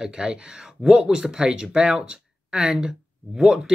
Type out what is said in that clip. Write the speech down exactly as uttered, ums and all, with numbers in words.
Okay, what was the page about and what did